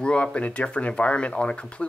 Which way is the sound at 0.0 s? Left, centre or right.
Left.